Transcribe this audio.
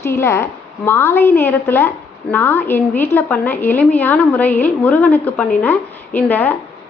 மாலை நேரத்தில் நான் என் வீட்டில் பண்ண எளிமையான முறையில் முருகனுக்கு பண்ணின இந்த.